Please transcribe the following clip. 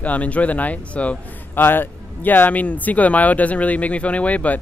Enjoy the night. So, yeah, I mean, Cinco de Mayo doesn't really make me feel any way, but.